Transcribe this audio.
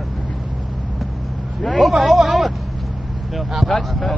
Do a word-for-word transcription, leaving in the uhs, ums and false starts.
Over, over, over. No, touch, touch.